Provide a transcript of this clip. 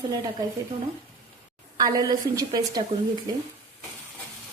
मसाला टाकायचा आहे थोडा. आलं लसूणची पेस्ट टाकून घेतली.